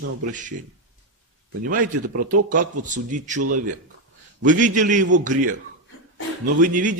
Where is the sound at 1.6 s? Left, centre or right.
Right.